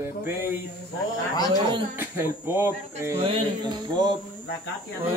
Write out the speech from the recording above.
Pey, el Pop, el Pop.